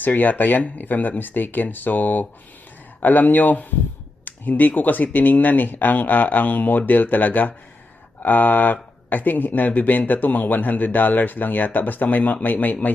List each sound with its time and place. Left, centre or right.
0.0 s speech: left